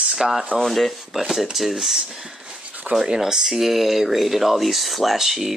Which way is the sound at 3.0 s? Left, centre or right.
Centre.